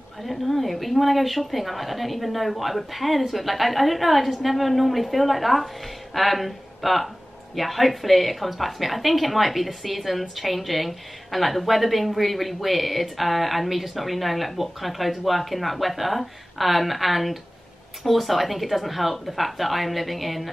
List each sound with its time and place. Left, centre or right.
0.2 s a woman's voice: centre